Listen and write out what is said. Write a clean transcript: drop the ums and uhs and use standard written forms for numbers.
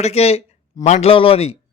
ఇప్పటికే మండలంలోని